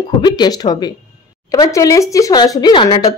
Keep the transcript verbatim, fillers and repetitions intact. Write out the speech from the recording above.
খুবই টেস্ট হবে। এবার চলে এসেছি সরাসরি রান্নাটা।